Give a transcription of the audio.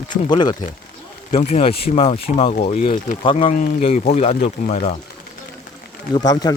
충벌레 같아. 병충해가 심하고 이게 또 관광객이 보기도 안 좋을 뿐만 아니라 이거 방치할.